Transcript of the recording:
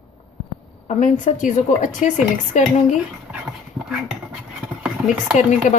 अब मैं इन सब चीज़ों को अच्छे से मिक्स कर लूँगी। मिक्स करने के बाद।